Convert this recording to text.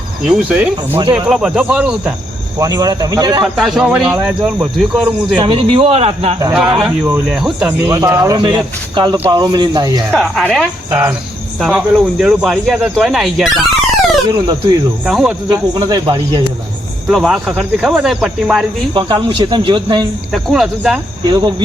એવું છે એમ? હું તો એકલો બધો ફરું હતા. કોની વાળા તમે જતા? તમે ફરતા છો વળી? વાળા જો બધું કરું હું તો. તમે તો બીવો રાતના. ના, બીવો લે હું તમે. પાવડો મેલી, કાલ તો પાવડો મેલી ના યાર. અરે તમે પેલો ઉંદેડું પાડી ગયા હતા તોય નાહી ગયા હતા. ઉંદેડું નતું એ તો. તા શું હતું? તો કોકને તો ભાડી ગયા છે તાર. પેલો વાળ ખખડતી ખબર હતી, પટ્ટી મારી હતી. પણ કાલ હું શેતમ જ્યો જ નહીં. તે કોણ હતું તા? એ તો કોક.